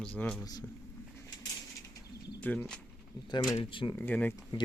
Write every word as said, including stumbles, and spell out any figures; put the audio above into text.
Halısı. Dün temel için gene.